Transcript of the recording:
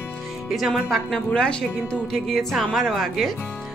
এই যে আমার পাকনা বুড়া, সে কিন্তু উঠে গিয়েছে আমারও আগে।